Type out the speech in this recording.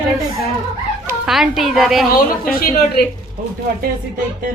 Aunty ಇದ್ದಾರೆ. ಅವನು ಖುಷಿ ನೋಡ್ರಿ. ಹೊಟ್ಟೆ ಹಸಿತೈತೆ.